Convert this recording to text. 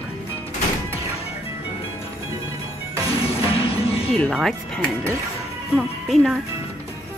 He likes pandas. Come on, be nice.